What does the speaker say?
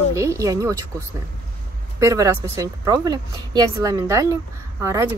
Рублей, и они очень вкусные. Первый раз мы сегодня попробовали. Я взяла миндальный, а Радик.